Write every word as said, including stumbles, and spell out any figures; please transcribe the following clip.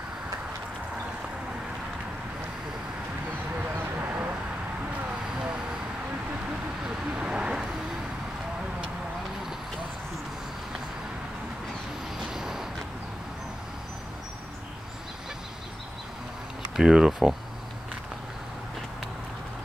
It's beautiful.